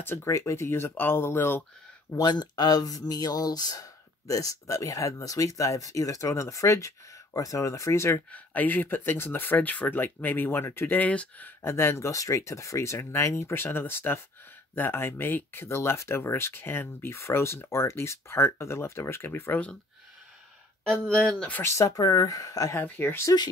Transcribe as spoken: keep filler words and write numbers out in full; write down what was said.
That's a great way to use up all the little one of meals this that we have had in this week that I've either thrown in the fridge or thrown in the freezer. I usually put things in the fridge for like maybe one or two days and then go straight to the freezer. ninety percent of the stuff that I make, the leftovers can be frozen, or at least part of the leftovers can be frozen. And then for supper, I have here sushi.